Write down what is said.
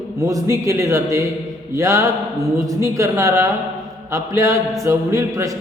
मोजणी केले जाते. या मोजणी करणारा आपल्या जवळील प्रश्न.